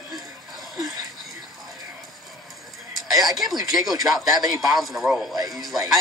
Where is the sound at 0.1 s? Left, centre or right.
Centre.